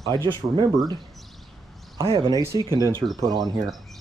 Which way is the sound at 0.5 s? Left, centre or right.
Right.